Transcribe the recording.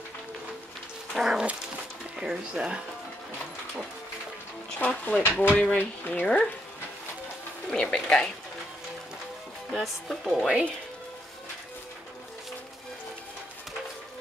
There's a chocolate boy right here. Come here, big guy. That's the boy.